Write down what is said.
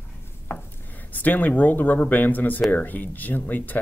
Stanley rolled the rubber bands in his hair. He gently tapped.